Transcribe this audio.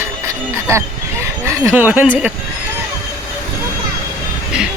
முடிஞ்சு.